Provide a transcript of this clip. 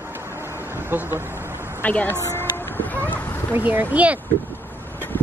Close the door. I guess. We're here. Ian!